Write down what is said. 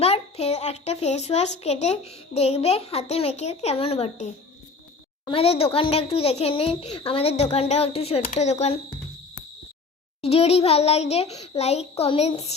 এবার একটা face wash কেটে দেখবে হাতে মেখে কেমন বটে। আমাদের দোকানটা একটু দেখে নিন, আমাদের দোকানটাও একটু ছোট্ট দোকান। ভিডিওটি ভালো লাগছে লাইক, কমেন্টস।